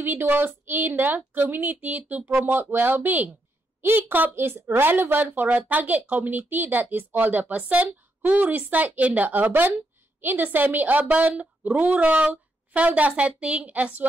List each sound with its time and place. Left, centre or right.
0.0 s a woman's voice: right